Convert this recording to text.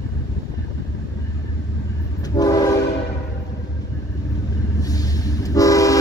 (no speech)